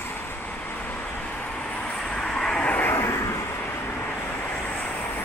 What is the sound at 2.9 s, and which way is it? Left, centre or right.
Vehicle, left.